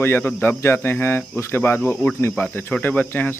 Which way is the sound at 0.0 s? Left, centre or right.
Left.